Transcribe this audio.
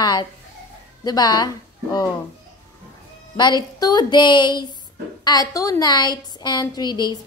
Diba? Oh. Bali, 2 days, 2 nights and 3 days.